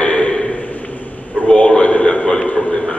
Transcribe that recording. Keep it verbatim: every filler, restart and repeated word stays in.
Ruolo e delle attuali problematiche.